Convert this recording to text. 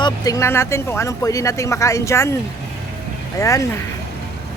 Tingnan natin kung anong pwede nating makain dyan. Ayan.